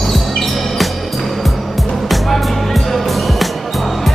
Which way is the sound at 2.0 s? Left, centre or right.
Centre.